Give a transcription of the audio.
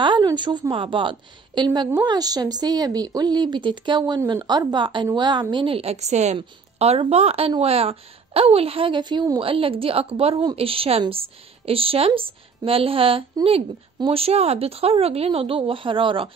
تعالوا نشوف مع بعض. المجموعة الشمسية بيقولي بتتكون من 4 أنواع من الأجسام، 4 أنواع. أول حاجة فيهم وقالك دي أكبرهم الشمس. الشمس مالها؟ نجم مشع بتخرج لنا ضوء وحرارة.